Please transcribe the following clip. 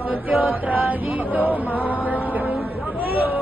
Non ti ho tradito mai.